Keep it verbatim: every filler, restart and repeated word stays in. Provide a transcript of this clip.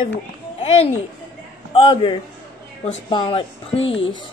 Any other response, like, please.